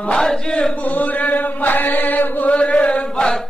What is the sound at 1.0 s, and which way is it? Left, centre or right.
Chant, left.